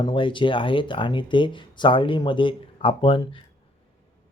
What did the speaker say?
बनवायचे आहेत आणि ते चाळणीमध्ये आपण.